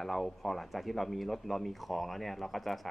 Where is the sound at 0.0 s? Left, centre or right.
Centre.